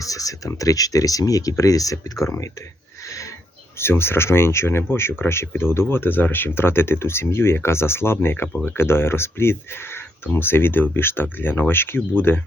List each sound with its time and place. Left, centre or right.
0.0 s speech: left
3.0 s a sound: left
3.8 s speech: left